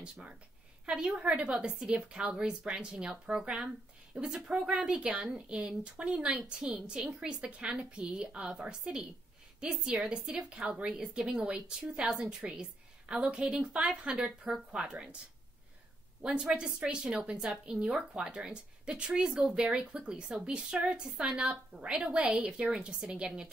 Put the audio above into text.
Benchmark. Have you heard about the City of Calgary's Branching Out program? It was a program begun in 2019 to increase the canopy of our city. This year, the City of Calgary is giving away 2,000 trees, allocating 500 per quadrant. Once registration opens up in your quadrant, the trees go very quickly, so be sure to sign up right away if you're interested in getting a